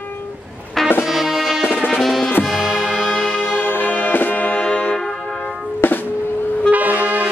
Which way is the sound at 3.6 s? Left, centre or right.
Left.